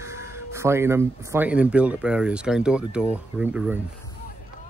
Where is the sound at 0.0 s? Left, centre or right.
Centre.